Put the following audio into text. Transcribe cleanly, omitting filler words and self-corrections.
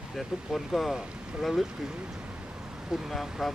แต่ทุกคนก็ระลึกถึง คุณงามความ